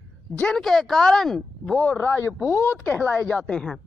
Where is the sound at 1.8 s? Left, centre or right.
Left.